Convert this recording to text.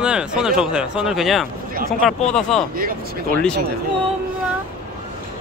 손을 줘보세요. 손을 그냥 손가락 뻗어서 이렇게 올리시면 돼요. 엄마.